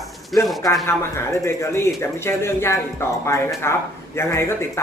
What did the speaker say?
เรื่องของการทำอาหารในเบเกอรี่จะไม่ใช่เรื่องยากอีกต่อไปนะครับ ยังไงก็ติดตาม